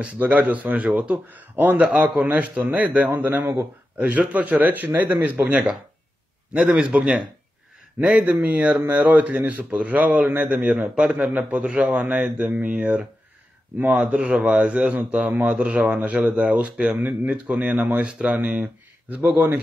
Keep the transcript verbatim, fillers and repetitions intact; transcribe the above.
Se događa u svojem životu, onda ako nešto ne ide, onda ne mogu, žrtva će reći ne ide mi zbog njega, ne ide mi zbog nje. Ne ide mi jer me roditelji nisu podržavali, ne ide mi jer me partner ne podržava, ne ide mi jer moja država je zeznuta, moja država ne želi da ja uspijem, nitko nije na mojoj strani, zbog onih.